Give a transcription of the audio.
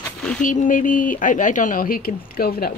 He maybe, I don't know, he can go over that.